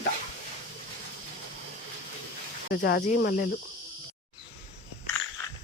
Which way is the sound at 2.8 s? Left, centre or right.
Left.